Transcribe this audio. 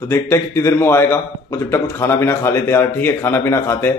तो देखते हैं कितनी देर में वो आएगा, और जब तक कुछ खाना पीना खा लेते हैं यार, ठीक है, खाना पीना खाते हैं।